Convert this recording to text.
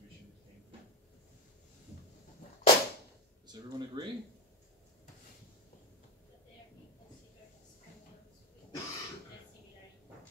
Does everyone agree? But they are being considered as commons with a similar.